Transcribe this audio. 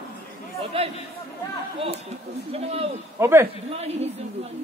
Obe.